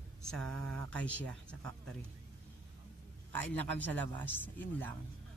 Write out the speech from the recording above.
Sa Kaisha, sa factory. Kain lang kami sa labas. Yun lang.